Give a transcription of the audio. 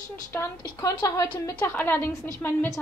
Zwischenstand. Ich konnte heute Mittag allerdings nicht meinen Mittag.